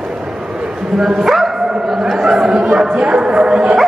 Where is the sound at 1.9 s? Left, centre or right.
Centre.